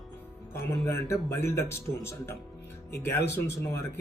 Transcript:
కామన్గా అంటే bile duct stones అంటాం. ఈ గ్యాల్ స్టోన్స్ ఉన్న వారికి.